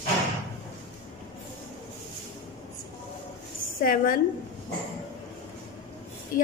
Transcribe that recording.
7।